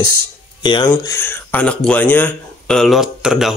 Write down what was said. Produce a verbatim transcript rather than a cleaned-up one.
Yang anak buahnya uh, Lord terdahulu.